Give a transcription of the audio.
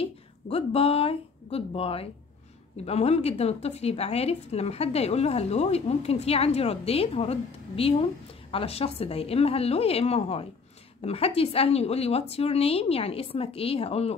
Goodbye، goodbye. يبقى مهم جدا الطفل يبقى عارف لما حد هيقول له hello، ممكن في عندي ردين هرد بيهم على الشخص ده، يا اما hello يا اما hi. لما حد يسألني ويقول لي what's your name، يعني اسمك إيه، هقول له.